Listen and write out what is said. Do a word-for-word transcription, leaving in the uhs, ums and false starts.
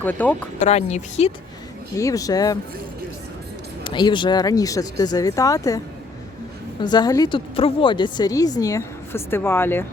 Квиток, ранній вхід і вже, і вже раніше туди завітати. Взагалі тут проводяться різні фестивалі.